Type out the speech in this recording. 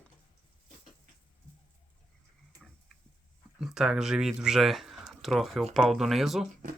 Так, живіт вже трохи впав донизу.